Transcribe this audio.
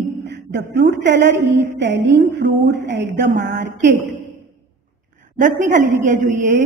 The fruit seller is selling fruits at the market. 10મી ખાલી જગ્યા જોઈએ.